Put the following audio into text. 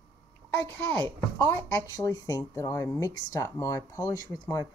Okay, I actually think that I mixed up my polish with my